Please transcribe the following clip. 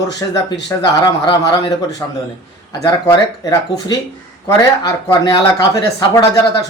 সেজদা, পীর সেজদা হারাম হারাম হারাম, এর কোনো সন্দেহ নেই। আর যারা করে এরা কুফরি করে, আর কর্নেওয়ালা কাফের সাপোর্টার যারা তার।